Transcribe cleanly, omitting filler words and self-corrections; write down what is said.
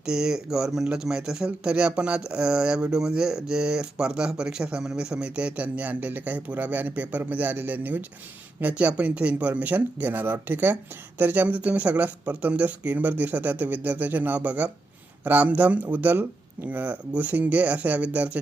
ते गव्हर्नमेंटलाच माहीत असेल. तरी आपण आज या व्हिडिओमध्ये जे स्पर्धा परीक्षा समन्वय समिती आहे त्यांनी आणलेले काही पुरावे आणि पेपरमध्ये आलेले न्यूज याची आपण इथे इन्फॉर्मेशन घेणार आहोत. ठीक आहे. तर याच्यामध्ये तुम्ही सगळ्यात प्रथम जे स्क्रीनवर दिसत आहे तर विद्यार्थ्याचे नाव बघा, रामधम उदल गुसिंगे असे या विद्यार्थ्याचे.